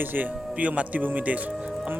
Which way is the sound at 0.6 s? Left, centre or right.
Right.